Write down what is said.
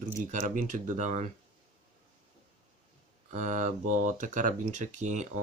Drugi karabinczyk dodałem, bo te karabinczyki